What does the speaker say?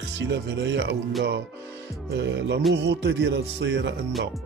الاختلاف هنايا أو la nouveauté ديال هاد السيارة ان.